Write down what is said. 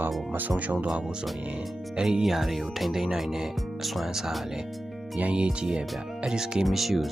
ဖို့မဆုံးရှုံးသွားဖို့ဆိုရင်အဲ့ဒီအရာတွေကိုထိန်းသိမ်းနိုင်တဲ့အစွမ်းအစကလည်းအရမ်းအရေးကြီးရဲ့ဗျ။အဲ့ဒီ skill မရှိဘူး။